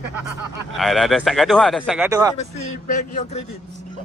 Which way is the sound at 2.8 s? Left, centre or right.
Centre.